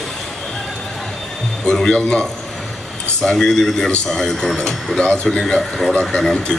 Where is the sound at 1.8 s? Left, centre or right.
Centre.